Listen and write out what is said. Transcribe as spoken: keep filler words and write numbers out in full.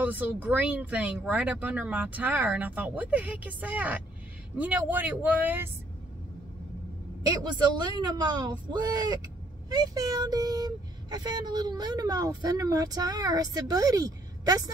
This little green thing right up under my tire, and I thought, what the heck is that? You know what it was? It was a Luna moth. Look, I found him. I found a little Luna moth under my tire. I said, buddy, that's not